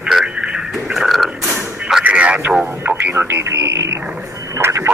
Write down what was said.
Ha creato un pochino di come ti